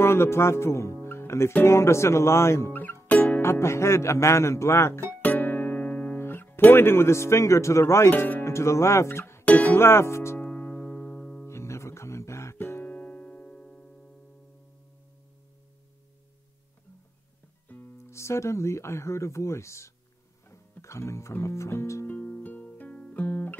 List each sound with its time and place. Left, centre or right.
0.0 s speech: left
1.0 s music: left
1.7 s speech: left
2.7 s music: left
3.4 s speech: left
5.2 s music: left
8.2 s speech: left
8.5 s speech: left
9.4 s speech: left
10.4 s music: left
11.4 s music: left
12.8 s music: left
17.6 s speech: left
22.0 s music: left